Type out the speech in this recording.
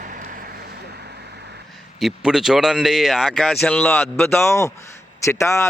ఇప్పుడు చూడండి ఆకాశంలో అద్భుతం. చిటా.